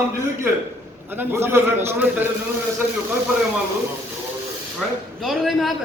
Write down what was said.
Diyor ki bu diyor Adamın kafası başka. reklamını televizyona verse diyor kaç paraya mal olur? He? Doğru değil mi abi?